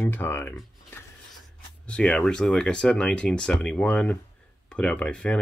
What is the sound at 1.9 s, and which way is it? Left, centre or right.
Speech, centre.